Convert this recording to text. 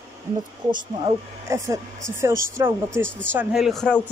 En dat kost me ook even te veel stroom. Dat zijn hele grote.